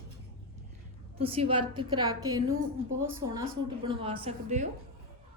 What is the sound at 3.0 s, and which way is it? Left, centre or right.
Speech, right.